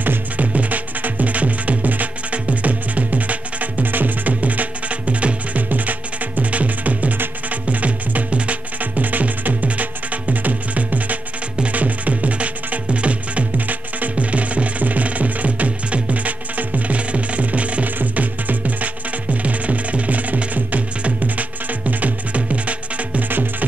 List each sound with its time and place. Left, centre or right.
0.0 s music: right